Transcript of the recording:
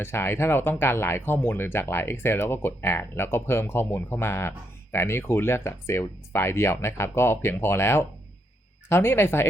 ใช้ ถ้าเราต้องการหลายข้อมูลหรือจากหลาย Excel แล้วก็กด add แล้วก็เพิ่มข้อมูลเข้ามา แต่อันนี้ครูเลือกจากเซลล์ไฟล์เดียวนะครับ ก็เพียงพอแล้ว คราวนี้ในไฟล์